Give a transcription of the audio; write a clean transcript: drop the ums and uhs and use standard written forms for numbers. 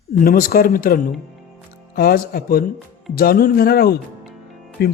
नमस्कार मित्रांनो, आज आपण जाणून घेणार आहोत.